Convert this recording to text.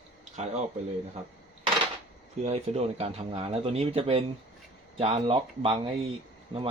คลายออกไปเลยนะครับ เพื่อให้สะดวกในการทำงาน แล้วตัวนี้มันจะเป็น จานล็อกบังให้น้ำมัน